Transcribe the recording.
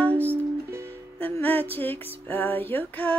The magic spell you cast.